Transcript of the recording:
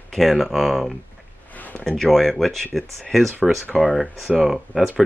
can enjoy it, which it's his first car, so that's pretty